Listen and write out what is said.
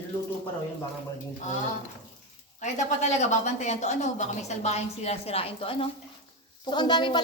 Luluto pa raw yan, baka maging Ah. Kaya dapat talaga babantayan to ano, baka may salbahing sira-sirain to ano. So ang dami pala.